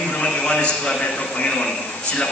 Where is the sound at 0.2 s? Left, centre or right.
Centre.